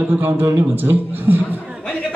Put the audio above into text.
Counter नै भन्छ है।